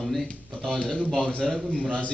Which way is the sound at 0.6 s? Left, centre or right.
Left.